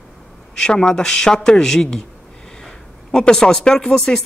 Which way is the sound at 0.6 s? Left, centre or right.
Centre.